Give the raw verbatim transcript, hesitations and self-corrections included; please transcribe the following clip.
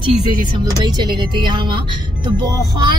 चीज़ें, जैसे हम दुबई चले गए थे यहाँ वहाँ, तो बहुत।